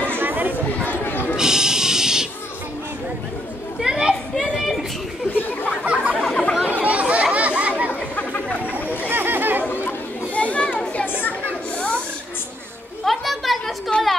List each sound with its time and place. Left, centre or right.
0.1 s chatter: right
0.8 s a sound: left
1.3 s a sound: centre
3.8 s children playing: centre
5.7 s chatter: centre
6.2 s chatter: centre
6.7 s chatter: right
7.3 s children playing: right
7.9 s chatter: left
9.0 s chatter: right
9.7 s chatter: left
11.1 s a sound: left
13.0 s a sound: centre